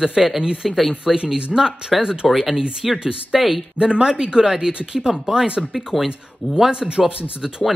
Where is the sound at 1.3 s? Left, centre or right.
Right.